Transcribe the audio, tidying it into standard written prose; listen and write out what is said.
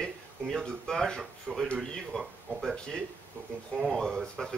Combien de pages ferait le livre en papier? Donc on prend, c'est pas très